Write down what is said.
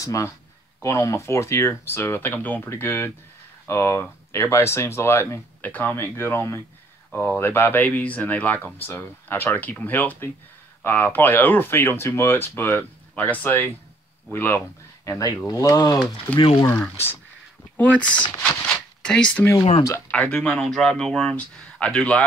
Is my going on my fourth year, so I think I'm doing pretty good. Everybody seems to like me. They comment good on me. They buy babies and they like them, so I try to keep them healthy. I probably overfeed them too much, but like I say, we love them. And they love the mealworms. What's taste the mealworms? I do mine on dry mealworms. I do live.